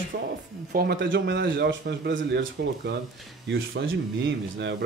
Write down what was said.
Foi uma forma até de homenagear os fãs brasileiros colocando, e os fãs de memes, né? O